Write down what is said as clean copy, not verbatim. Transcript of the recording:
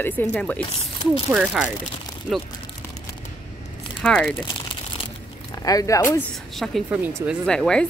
At the same time, but it's super hard. Look, it's hard. That was shocking for me too. I was like, why is